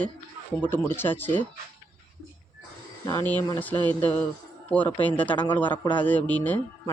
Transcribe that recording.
கும்பிட்டு முடிச்சாச்சு. நானும் என் மனசில் எந்த போகிறப்ப எந்த தடங்களும் வரக்கூடாது அப்படின்னு.